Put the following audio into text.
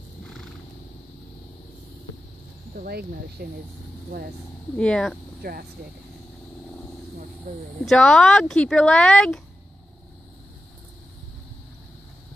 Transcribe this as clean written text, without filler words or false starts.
The leg motion is less drastic. It's more fluid. Jog, keep your leg.